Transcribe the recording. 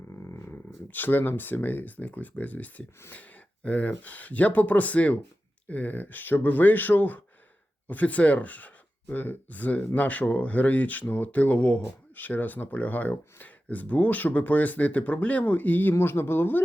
Членам сімей зниклих безвісті. Я попросив, щоб вийшов офіцер з нашого героїчного тилового, ще раз наполягаю, СБУ, щоб пояснити проблему, і її можна було вирішити.